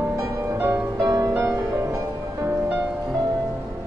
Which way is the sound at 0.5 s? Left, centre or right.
Right.